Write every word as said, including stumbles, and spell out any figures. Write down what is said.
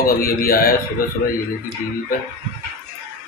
अभी अभी आया सुबह सुबह, ये देखिए टीवी पर।